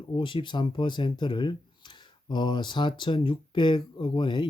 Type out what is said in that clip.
53%를 4,600억 원에.